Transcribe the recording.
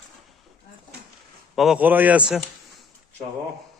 Baba kolay gelsin. Sağ ol.